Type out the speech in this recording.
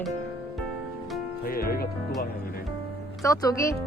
자기가 여기가 독도 방향이래. 저쪽이?